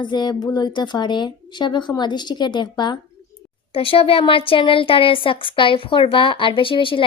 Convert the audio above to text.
মাঝে ভুল অইতে পারে, সবে ক্ষমা দৃষ্টিতে দেখবা। তো সবে আমার চ্যানেলটারে সাবস্ক্রাইব করবা আর বেশি বেশি।